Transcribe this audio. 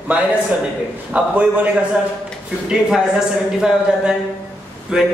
Minus करने पे। अब कोई बोलेगा सर 15 5 75 हो जाता है, 20।